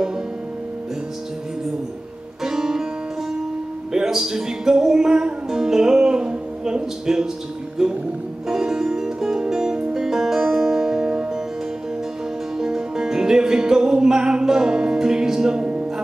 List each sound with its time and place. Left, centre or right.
2.4 s music: centre
3.9 s music: centre
12.5 s music: centre
15.6 s music: right